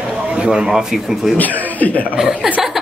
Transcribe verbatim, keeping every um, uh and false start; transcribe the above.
You want them off you completely? Yeah.